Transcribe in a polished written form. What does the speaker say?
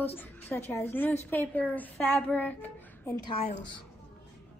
Such as newspaper, fabric, and tiles.